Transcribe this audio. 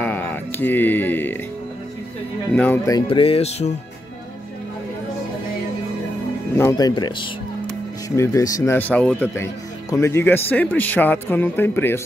Aqui não tem preço. Não tem preço. Deixa eu ver se nessa outra tem. Como eu digo, é sempre chato quando não tem preço.